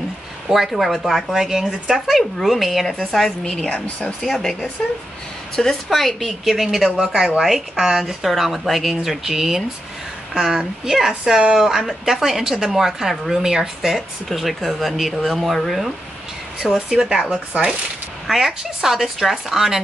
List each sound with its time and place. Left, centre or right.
0.5 s speech: centre
3.1 s a woman's voice: centre
5.9 s speech: centre
7.7 s speech: centre
8.0 s speech: centre
13.9 s speech: centre
16.7 s speech: centre